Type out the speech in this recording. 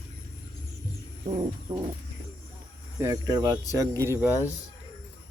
একটার বাচ্চা গিরিবাজ।